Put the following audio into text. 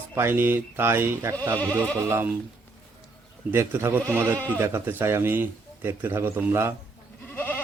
পাইনি, তাই একটা ভিডিও করলাম। দেখতে থাকো, তোমাদের কি দেখাতে চাই আমি, দেখতে থাকো তোমরা।